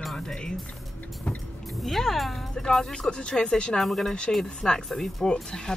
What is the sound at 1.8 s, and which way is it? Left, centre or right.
A woman's voice, centre.